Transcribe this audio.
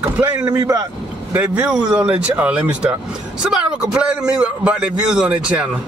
Complaining to me about their views on their channel. Oh, let me stop. Somebody was complaining to me about their views on their channel.